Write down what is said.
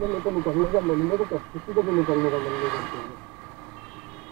मेरे को निकलने का मन नहीं, तो किसी को भी निकलने का मन नहीं करते।